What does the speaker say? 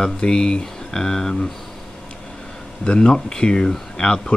The not Q output.